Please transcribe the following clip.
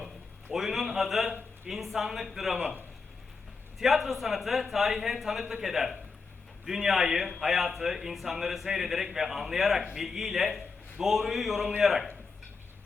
Oyunun adı İnsanlık Dramı. Tiyatro sanatı tarihe tanıklık eder. Dünyayı, hayatı, insanları seyrederek ve anlayarak, bilgiyle, doğruyu yorumlayarak.